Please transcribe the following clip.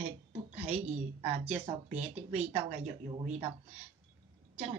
係不可以接受別的味道嘅藥油味道。真係。